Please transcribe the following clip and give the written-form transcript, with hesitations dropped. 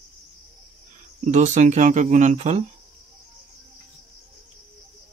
दो संख्याओं का गुणनफल।